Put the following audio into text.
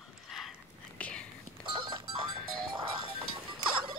Again.